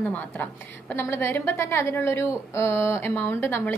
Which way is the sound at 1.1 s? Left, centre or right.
Left.